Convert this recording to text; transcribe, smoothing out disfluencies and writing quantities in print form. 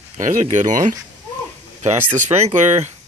There's a good one. Pass the sprinkler.